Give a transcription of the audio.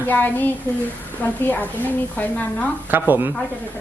ยายนี่คือบางทีอาจจะไม่มีไขมันเนาะ ครับผม เขาจะไป